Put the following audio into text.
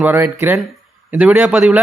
வரவேற்கிறேன். இந்த வீடியோ பதிவில்